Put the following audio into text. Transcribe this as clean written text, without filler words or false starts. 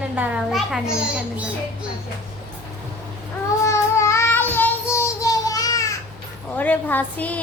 দাঁড়াও, এখানে এখানে দাঁড়াও। ওরে ভাসি।